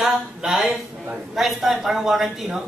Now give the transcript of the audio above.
Lifetime, parang warranty, no?